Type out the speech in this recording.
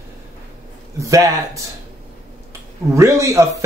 that really